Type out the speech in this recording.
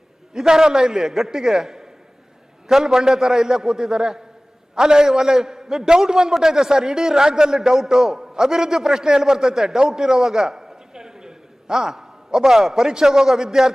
ಇದಾರಲ್ಲ ಇಲ್ಲಿ ಗಟ್ಟಿಗೆ ಕಲ್ಲು ಬಂಡೆ ತರ ಇಲ್ಲೇ ಕೂತಿದ್ದಾರೆ. ಅಲ್ಲೇ ಅಲ್ಲೇ ಡೌಟ್ ಬಂದ್ಬಿಟ್ಟೈತೆ ಸರ್, ಇಡೀ ರಾಜ್ಯದಲ್ಲಿ ಡೌಟು. ಅಭಿವೃದ್ಧಿ ಪ್ರಶ್ನೆ ಎಲ್ಲಿ ಬರ್ತೈತೆ ಡೌಟ್ ಇರೋವಾಗ? ಒಬ್ಬ ಪರೀಕ್ಷೆಗೆ ಹೋಗೋ ವಿದ್ಯಾರ್ಥಿ.